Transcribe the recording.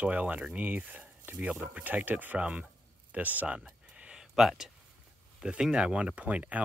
Soil underneath to be able to protect it from the sun. But the thing that I want to point out